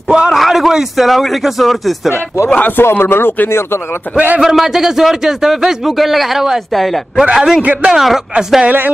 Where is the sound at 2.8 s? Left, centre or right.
Left.